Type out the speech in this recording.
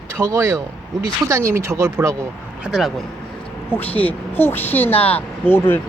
저거요. 우리 소장님이 저걸 보라고 하더라고요. 혹시나 모를.